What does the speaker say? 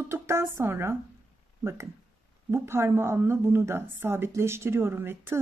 Tuttuktan sonra bakın bu parmağımla bunu da sabitleştiriyorum ve tığ.